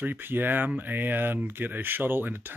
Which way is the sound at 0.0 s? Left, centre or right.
Right.